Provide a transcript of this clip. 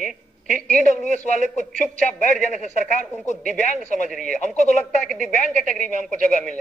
कि ईडब्ल्यूएस वाले को चुपचाप बैठ जाने से सरकार उनको दिव्यांग समझ रही है। हमको तो लगता है कि दिव्यांग कैटेगरी में हमको जगह मिलने।